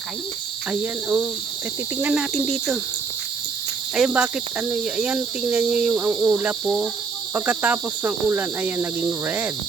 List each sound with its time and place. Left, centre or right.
0.7 s speech: centre
2.1 s cricket: centre
3.9 s speech: centre